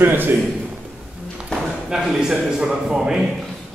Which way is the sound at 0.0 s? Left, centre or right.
Right.